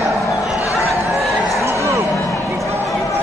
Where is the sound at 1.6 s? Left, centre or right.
Right.